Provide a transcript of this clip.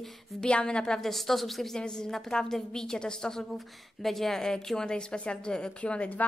Wbijamy naprawdę 100 subskrypcji, więc naprawdę wbijcie te 100 subów. Będzie Q&A special, Q&A 2.